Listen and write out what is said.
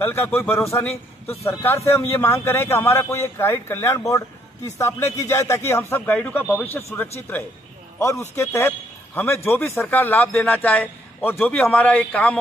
कल का कोई भरोसा नहीं। तो सरकार से हम ये मांग करें कि हमारा कोई एक गाइड कल्याण बोर्ड की स्थापना की जाए ताकि हम सब गाइडों का भविष्य सुरक्षित रहे और उसके तहत हमें जो भी सरकार लाभ देना चाहे और जो भी हमारा एक काम।